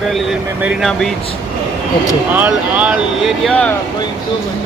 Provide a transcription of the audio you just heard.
Marina Beach. Okay. All area going to.